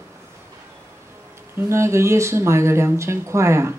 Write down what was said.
那个夜市买的2000块啊。